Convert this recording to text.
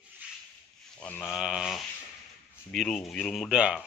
Warna biru, biru muda.